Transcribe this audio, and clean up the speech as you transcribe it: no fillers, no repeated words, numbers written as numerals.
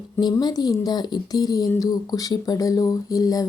ನೆಮ್ಮದಿಯಿಂದ ಇದ್ದೀರಿ ಎಂದು ಖುಷಿ ಪಡಲೋ ಇಲ್ಲವೇ.